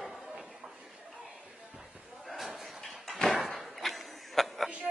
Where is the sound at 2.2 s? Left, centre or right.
Centre.